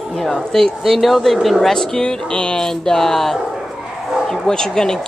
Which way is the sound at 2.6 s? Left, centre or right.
Centre.